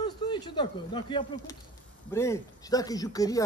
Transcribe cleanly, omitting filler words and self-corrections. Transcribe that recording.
Asta e ce dacă i-a plăcut. Bre, și dacă e jucăria.